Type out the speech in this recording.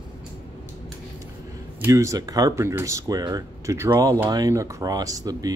Use a carpenter's square to draw a line across the beam.